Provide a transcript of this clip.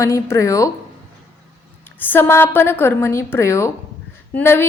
प्रयोग, समापन कर्मणी प्रयोग, नवीन.